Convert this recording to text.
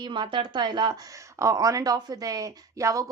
ಮಾತಾಡ್ತಾ ಇಲ್ಲ, on and of ಇದೆ, ಯಾವಾಗ.